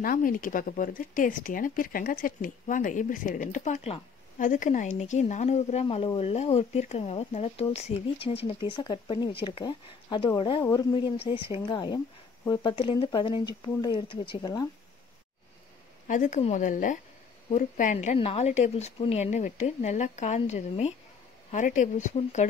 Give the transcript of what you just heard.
நாம் இன்றைக்கி பார்க்க போகிறது டேஸ்டியான பீர்க்கங்காய் சட்னி. வாங்க எப்படி செய்கிறதுன்ட்டு பார்க்கலாம். அதுக்கு நான் இன்றைக்கி 400 கிராம் அளவுள்ள ஒரு பீர்க்கங்காவை நல்லா தோல் சீவி சின்ன சின்ன பீஸாக கட் பண்ணி வச்சுருக்கேன். அதோட ஒரு மீடியம் சைஸ் வெங்காயம், ஒரு 10லேருந்து 15 பூண்டை எடுத்து வச்சுக்கலாம். அதுக்கு முதல்ல ஒரு பேனில் 4 டேபிள் ஸ்பூன் எண்ணெய் விட்டு நல்லா காஞ்சதுமே அரை டேபிள் ஸ்பூன்.